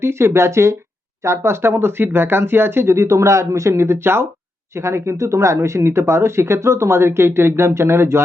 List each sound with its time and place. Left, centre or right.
0.0 s speech: right